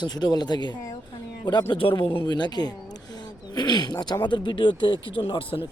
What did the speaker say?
ছোটবেলা থেকে? হ্যাঁ, ওখানে। ওটা আপনার জন্মভূমি নাকি? হ্যাঁ, ওখানে আমার জন্ম। আচ্ছা, আমাদের ভিডিওতে কি জন্য আসছেন?